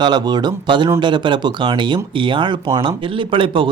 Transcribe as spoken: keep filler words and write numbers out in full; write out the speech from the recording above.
வீடும் பதினொன்றரை பரப்பு காணியும் யாழ்ப்பாணம் தெல்லிப்பளை பகுதி.